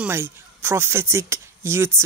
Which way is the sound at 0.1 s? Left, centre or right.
Right.